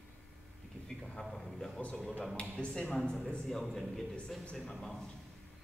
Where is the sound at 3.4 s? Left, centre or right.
Centre.